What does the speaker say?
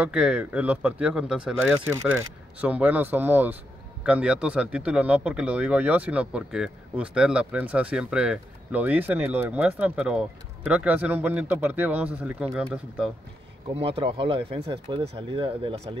Creo que los partidos contra Celaya siempre son buenos, somos candidatos al título, no porque lo digo yo, sino porque usted, la prensa, siempre lo dicen y lo demuestran, pero creo que va a ser un bonito partido, vamos a salir con un gran resultado. ¿Cómo ha trabajado la defensa después de la salida?